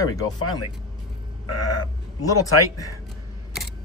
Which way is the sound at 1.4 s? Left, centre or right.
Left.